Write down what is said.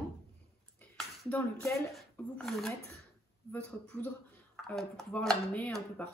Dans lequel vous pouvez mettre votre poudre pour pouvoir l'emmener un peu partout.